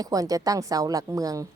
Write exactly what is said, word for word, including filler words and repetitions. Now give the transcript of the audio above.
ควรจะตั้งเสาหลักเมือง